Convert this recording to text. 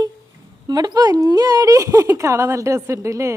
നമ്മുടെ പൊന്നാടി കാണാൻ നല്ല രസമുണ്ട് അല്ലേ?